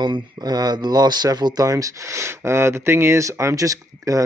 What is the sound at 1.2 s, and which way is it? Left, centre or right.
Speech, right.